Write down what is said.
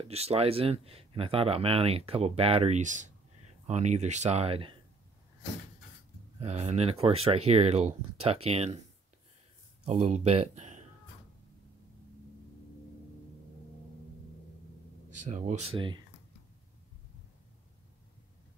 It just slides in, and I thought about mounting a couple batteries on either side. And then of course right here it'll tuck in a little bit. So we'll see.